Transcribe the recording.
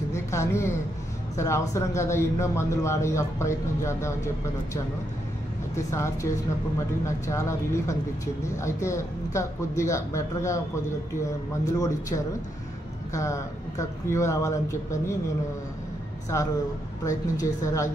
కానీ సరే అవసరం కదా, ఎన్నో మందులు వాడి ఒక ప్రయత్నం చేద్దామని చెప్పని వచ్చాను. అయితే సార్ చేసినప్పుడు మటుకు నాకు చాలా రిలీఫ్ అనిపించింది. అయితే ఇంకా కొద్దిగా బెటర్గా కొద్దిగా మందులు కూడా ఇచ్చారు. ఇంకా ఇంకా క్యూర్ అవ్వాలని చెప్పని నేను సారు ప్రయత్నం చేశారు.